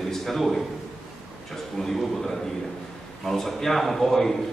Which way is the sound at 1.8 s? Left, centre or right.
Centre.